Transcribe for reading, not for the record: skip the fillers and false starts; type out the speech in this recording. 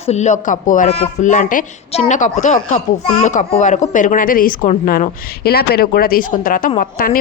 Full ఒక cup వరకు, full అంటే చిన్న కప్పుతో ఒక cup, full cup వరకు పెరుగునైతే తీసుకుంటున్నాను. ఇలా పెరుగు కూడా తీసుకున్న తర్వాత మొత్తాన్ని